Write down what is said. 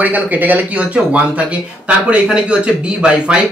কেন কেটে গেলে কি হচ্ছে 1 থাকে। তারপরে এখানে কি হচ্ছে b by 5।